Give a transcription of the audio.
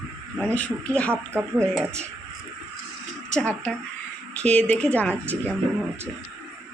মানে শুকিয়ে half cup হয়ে গেছে। চাটা খেয়ে দেখে জানাচ্ছি কেমন হয়েছে।